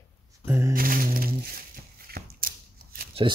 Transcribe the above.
So this